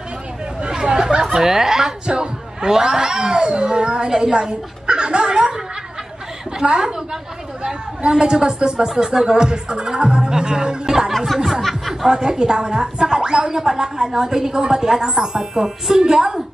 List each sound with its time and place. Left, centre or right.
0.6 s chatter: right
1.4 s speech: centre; by 5.5 s right
6.6 s speech: right
8.0 s speech: right
8.8 s speech: centre